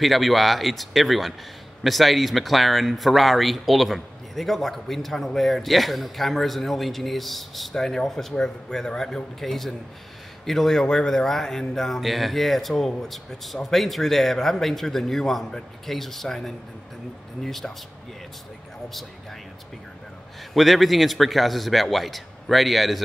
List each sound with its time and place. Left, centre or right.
0.0 s a man's voice: centre
20.5 s speech: centre